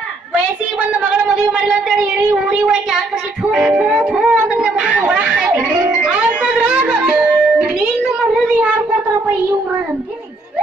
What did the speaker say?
ವಯಸ್ಸಿಗೆ ಬಂದ ಮಗಳ ಮದುವೆ ಮಾಡಿಲ್ಲ ಅಂತೇಳಿ ಇಡೀ ಊರಿಗೆ ಹೋಗಿ ಆಕರ್ಷಿ ಥೂ ಥೂ ಥೂ ಅಂತ ಓಡಾಡ್ತಾ ಐತಿ. ಅಂತದ್ರಾಗ ನಿನ್ನ ಮರ್ಯಾದೆ ಯಾರು ಕೊಡ್ತಾರಪ್ಪ ಈ ಊರಾಗ ಅಂತೀನಿ.